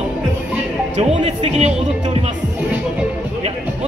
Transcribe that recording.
情熱的に踊っております。いや、も